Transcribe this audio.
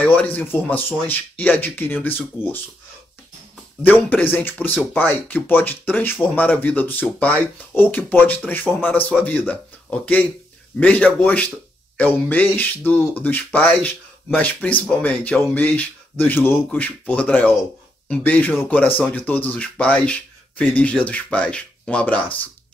Maiores informações e adquirindo esse curso. Dê um presente para o seu pai que pode transformar a vida do seu pai ou que pode transformar a sua vida, ok? Mês de agosto é o mês dos pais, mas principalmente é o mês dos loucos por drywall. Um beijo no coração de todos os pais. Feliz Dia dos Pais. Um abraço.